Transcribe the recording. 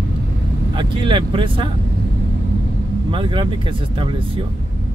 Aquí la empresa más grande que se estableció.